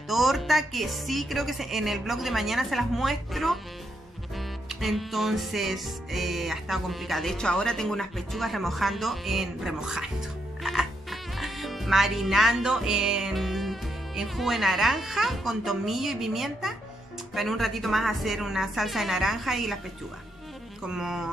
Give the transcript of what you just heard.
Torta, que sí creo que en el vlog de mañana se las muestro. Entonces ha estado complicado. De hecho, ahora tengo unas pechugas remojando. Marinando en jugo de naranja con tomillo y pimienta. Para en un ratito más hacer una salsa de naranja y las pechugas. Como